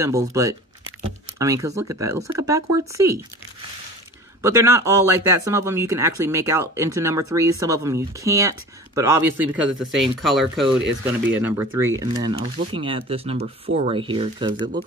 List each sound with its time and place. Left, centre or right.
0.0 s speech: centre
4.4 s speech: centre